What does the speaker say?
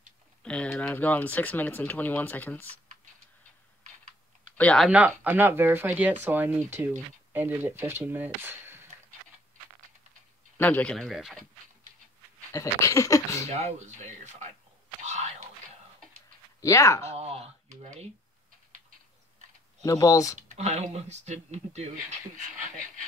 And I've gone 6 minutes and 21 seconds. But yeah, I'm not verified yet, so I need to end it at 15 minutes. No, I'm joking, I'm verified. I think. Dude, I was verified a while ago. Yeah. Oh, you ready? No balls. I almost didn't do it because I.